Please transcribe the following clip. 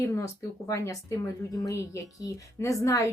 Спілкування з тими людьми, які не знають.